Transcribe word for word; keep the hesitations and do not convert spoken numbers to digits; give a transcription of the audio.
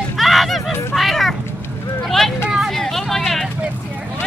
Ah, there's a spider! What? Oh my god.